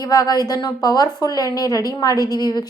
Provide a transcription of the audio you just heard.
ಇವಾಗ ಇದನ್ನು ಪವರ್ಫುಲ್ ಎಣ್ಣೆ ರೆಡಿ ಮಾಡಿದ್ದೀವಿ.